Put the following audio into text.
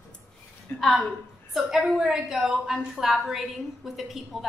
So everywhere I go, I'm collaborating with the people that